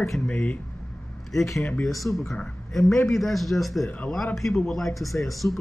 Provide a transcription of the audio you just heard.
American made, it can't be a supercar. And maybe that's just it. A lot of people would like to say a